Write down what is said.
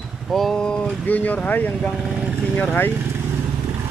O junior high hanggang senior high.